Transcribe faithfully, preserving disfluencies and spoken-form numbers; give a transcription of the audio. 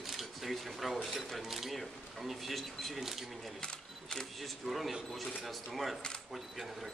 Представителем правого сектора не имею, ко мне физических усилий не применялись. Все физические уроны я получил тринадцатого мая в ходе пьяной драки.